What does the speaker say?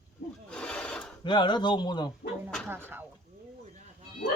แล้วแล้วทงหมดเนาะ เลยนะผ้าเขา